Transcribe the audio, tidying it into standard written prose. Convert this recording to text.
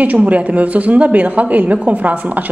Cümhuriyyəti mövzusunda beynəlxalq elmi konfransın açılışı.